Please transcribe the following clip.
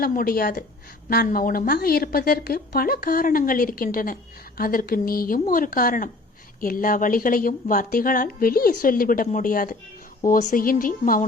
முடியாது. நான் மௌனமாக இருப்பதற்கு பல காரணங்கள் இருக்கின்றன. அதற்கு நீயும் ஒரு காரணம். எல்லா வழிகளையும் வார்த்தைகளால் வெளியே சொல்லிவிட முடியாது. ஓசையின்றி மௌனம்.